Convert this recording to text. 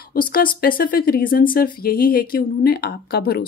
उसका specific reason सिर्फ यही है कि उन्होंने आपका भरोसा।